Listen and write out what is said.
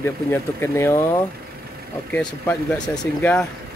Dia punya Tucaneo. Okey, sempat juga saya singgah.